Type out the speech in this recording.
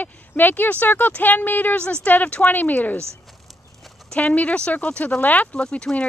Make your circle 10 meters instead of 20 meters. 10-meter circle to the left, look between her.